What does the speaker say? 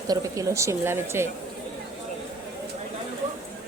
70 रुपये किलो शिमला मिरची आहे.